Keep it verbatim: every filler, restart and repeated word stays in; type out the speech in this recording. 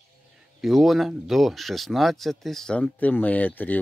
Піона до шістнадцяти сантиметрів.